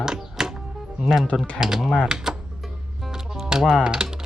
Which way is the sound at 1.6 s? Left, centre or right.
Centre.